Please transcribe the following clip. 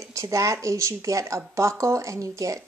To that is you get a buckle and you get